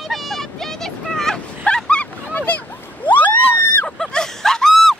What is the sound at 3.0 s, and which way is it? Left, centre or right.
Vehicle, left.